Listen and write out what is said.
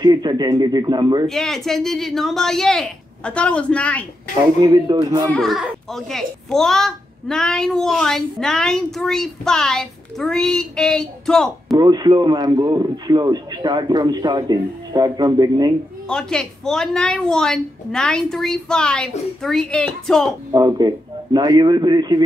See, it's a 10-digit number. Yeah, 10-digit number, yeah. I thought it was 9. Help me with those numbers. Okay, 491 935 382. Go slow, ma'am. Go slow. Start from starting. Start from beginning. Okay, 491 935 382. Okay. Now you will be receiving